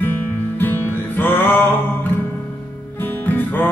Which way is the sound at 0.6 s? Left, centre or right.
Left.